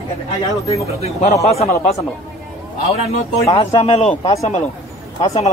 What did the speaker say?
Ah, ya lo tengo, pero estoy ocupado. Bueno, pásamelo, pásamelo. Ahora no estoy. Pásamelo, pásamelo. Pásamelo.